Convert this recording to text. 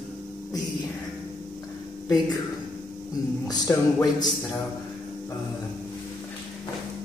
The big stone weights that are